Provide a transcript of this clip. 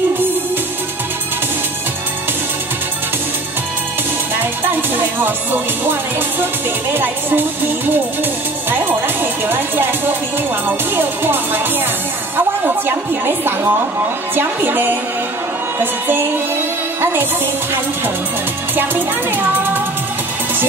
来，等一下吼，司仪我呢准备欲来出题目，来予咱现场咱遮的好朋友啊吼，约看觅啊。啊，阮有奖品欲送哦，奖品呢，就是这咱的平安糖，食平安的哦。